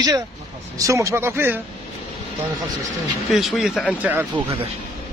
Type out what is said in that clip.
جا سومك ما عطاوك فيها؟ عطاني 65. فيه شوية تاع الفوق هذا.